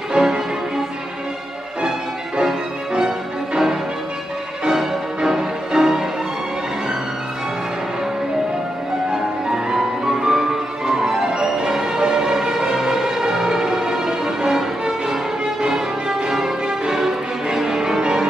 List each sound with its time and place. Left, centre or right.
0.1 s music: centre
4.6 s music: centre
9.1 s music: centre
16.3 s music: centre